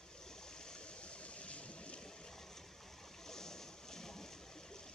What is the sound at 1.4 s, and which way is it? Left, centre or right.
Stream, left.